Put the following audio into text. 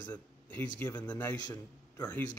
That he's given the nation, or he's